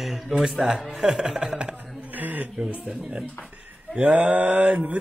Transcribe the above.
Kumusta? Kumusta? Yan.